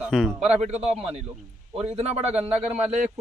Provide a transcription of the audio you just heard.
12 feet का तो आप मान ही लो। और इतना बड़ा गन्ना अगर मान ले 1 फुट।